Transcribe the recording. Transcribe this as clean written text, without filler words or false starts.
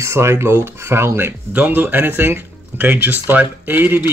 Sideload file name. Don't do anything, okay, just type ADB